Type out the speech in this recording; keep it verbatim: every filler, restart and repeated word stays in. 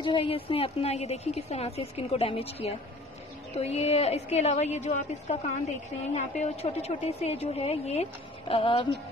जो है ये इसने अपना, ये देखिए किस तरह से स्किन को डैमेज किया है। तो ये इसके अलावा ये जो आप इसका कान देख रहे हैं, यहाँ पे छोटे छोटे से जो है ये आ,